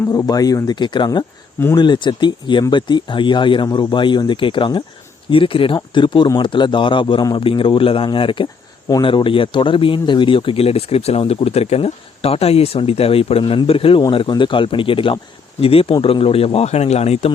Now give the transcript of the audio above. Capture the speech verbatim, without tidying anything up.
ரூபாய் வந்து கேட்குறாங்க. மூணு லட்சத்தி எண்பத்தி ஐயாயிரம் ரூபாய் வந்து கேட்குறாங்க. இருக்கிற இடம் திருப்பூர் மாவட்டத்தில் தாராபுரம் அப்படிங்கிற ஊரில் தாங்க இருக்குது. ஓனருடைய தொடர்பு எண் இந்த வீடியோக்கு கீழே டிஸ்கிரிப்ஷனில் வந்து கொடுத்துருக்காங்க. டாடா ஏஸ் வண்டி தேவைப்படும் நண்பர்கள் ஓனருக்கு வந்து கால் பண்ணி கேட்டுக்கலாம். இதே போன்ற உங்களுடைய வாகனங்கள் அனைத்தும்.